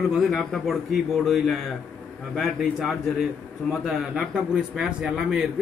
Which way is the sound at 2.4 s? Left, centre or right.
Centre.